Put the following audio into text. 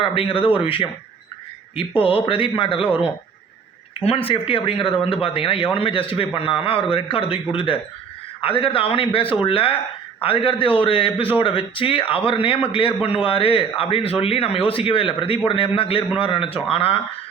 அப்படிங்கிறது ஒரு விஷயம். இப்போது பிரதீப் மேட்டரில் வருவோம். உமன் சேஃப்டி அப்படிங்கிறத வந்து பார்த்தீங்கன்னா எவனுமே ஜஸ்டிஃபை பண்ணாமல் அவருக்கு ரெட் கார்டு தூக்கி கொடுத்துட்டார். அதுக்கடுத்து அவனையும் பேச உள்ள, அதுக்கடுத்து ஒரு எபிசோடை வச்சு அவர் நேமை கிளியர் பண்ணுவார் அப்படின்னு சொல்லி நம்ம யோசிக்கவே இல்லை. பிரதீப்போட நேம் தான் கிளியர் பண்ணுவார்னு நினச்சோம். ஆனால்